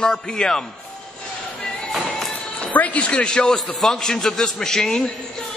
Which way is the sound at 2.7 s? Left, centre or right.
Left.